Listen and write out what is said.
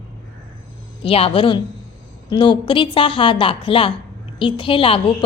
यावरून नोकरीचा हा दाखला इथे लागू.